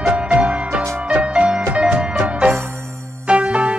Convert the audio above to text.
(no speech)